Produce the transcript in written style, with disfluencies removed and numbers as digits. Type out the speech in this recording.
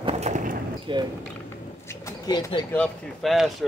Okay. You can't take off too fast or